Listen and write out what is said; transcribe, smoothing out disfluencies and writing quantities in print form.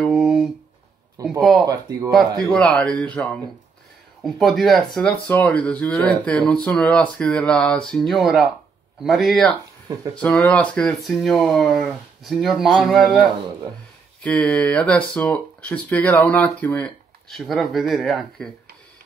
Un po' particolari, diciamo, un po' diverse dal solito. Sicuramente non sono le vasche della signora Maria, sono le vasche del signor Manuel, che adesso ci spiegherà un attimo e ci farà vedere anche.